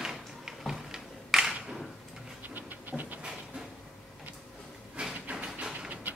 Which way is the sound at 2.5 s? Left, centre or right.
Right.